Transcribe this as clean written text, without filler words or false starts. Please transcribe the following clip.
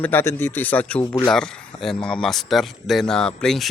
Gamit natin dito is tubular. Ayan mga master. Then plain.